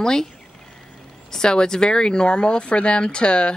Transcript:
So it's very normal for them to